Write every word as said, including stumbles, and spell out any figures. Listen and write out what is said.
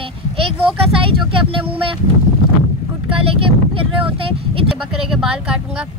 एक वो कसाई जो कि अपने मुंह में गुटखा लेके फिर रहे होते हैं, इतने बकरे के बाल काटूंगा।